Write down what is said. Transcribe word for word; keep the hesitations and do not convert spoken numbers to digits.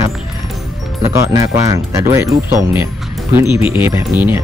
ครับ แล้วก็หน้ากว้าง แต่ด้วยรูปทรงเนี่ยพื้น อี วี เอ แบบนี้เนี่ย